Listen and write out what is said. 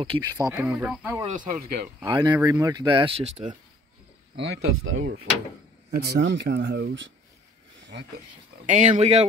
Keeps flopping over. I don't know where this hose goes. I never even looked at that. That's just a... I think that's the overflow. That's some kind of hose. I think that's just the overflow. And we got to